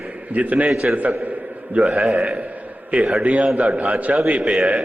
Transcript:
جتنے چر تک جو ہے ایہہ ہڈیاں دا ڈھانچہ وی پیا ہے۔